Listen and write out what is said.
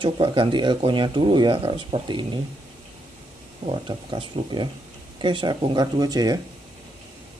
Coba ganti elko-nya dulu ya kalau seperti ini. Oh, ada bekas fluk ya. Oke, saya bongkar dulu aja ya.